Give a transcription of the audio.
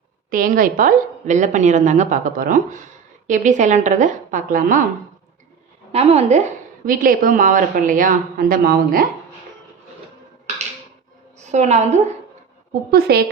தேங்காய் பால் வெள்ளை பன்னீரம் தாங்க பார்க்க போகிறோம். எப்படி செய்யலான்றதை பார்க்கலாமா? நாம் வந்து வீட்டில் எப்பவும் மாவு அரைப்போம் இல்லையா, அந்த மாவுங்க. ஸோ நான் வந்து உப்பு சேர்க்க.